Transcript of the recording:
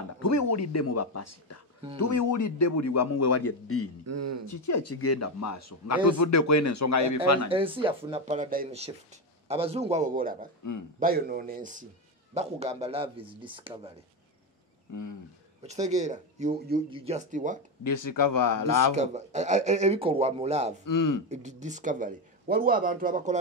Tubiwulidde mu bapasita, tubiwulidde buli wamu we wali eddiini. Kiki ekigenda mu maaso nga tuvudde ku eno ensonga y'ebifaananyi? Ensi yafuna paradigm shift. Abazungu abo boolaba bayonoona ensi. Bakugamba love is discovery. Okitegeera? You just what? Discover love. Discover. Ebikolwa mu love. Discovery. Waliwo abantu abakola.